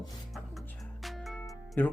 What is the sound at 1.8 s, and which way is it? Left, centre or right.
Speech, left.